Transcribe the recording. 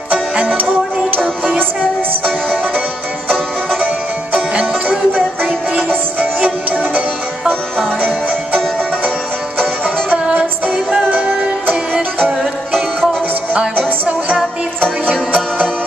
And tore me to pieces and threw every piece into a fire. As they burned, it hurt because I was so happy for you.